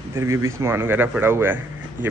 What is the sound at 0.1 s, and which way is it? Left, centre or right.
Speech, centre.